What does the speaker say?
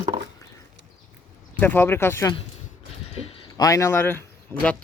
İşte fabrikasyon aynaları uzat.